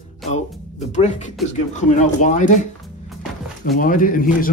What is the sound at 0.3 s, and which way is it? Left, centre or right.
A man's voice, left.